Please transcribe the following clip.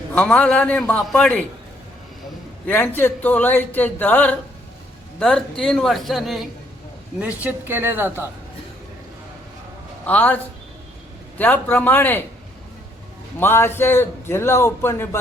हमाल आणि मापाडी यांचे तोलाईचे दर दर 3 वर्षांनी निश्चित केले जातात. आज त्याप्रमाणे महाशय जिल्हा उपनिबंधक.